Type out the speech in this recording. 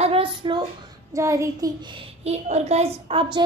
Slow जा रही थी। और गाइस आप।